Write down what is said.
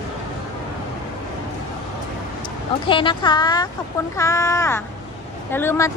โอเคนะคะ ขอบคุณค่ะ อย่าลืมมา